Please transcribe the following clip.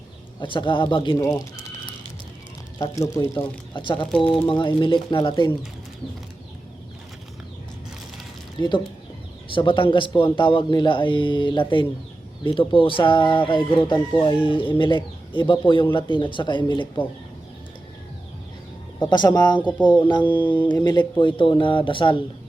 At saka Aba Ginoo. Tatlo po ito. At saka po mga Emelec na Latin. Dito sa Batangas po ang tawag nila ay Latin. Dito po sa Kaigorotan po ay Emelec. Iba po yung Latin at saka Emelec po. Papasamahan ko po ng Emelec po ito na dasal.